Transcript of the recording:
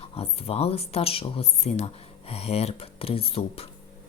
А звали старшого сина Герб Тризуб.